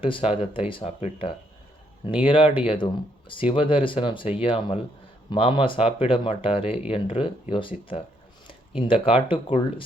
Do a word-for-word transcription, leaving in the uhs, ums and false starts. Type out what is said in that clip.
சாதத்தை சாப்பிட்டார். நீராடியதும் சிவதரிசனம் செய்யாமல் மாமா சாப்பிட மாட்டாரே என்று யோசித்தார். இந்த காட்டுக்குள்.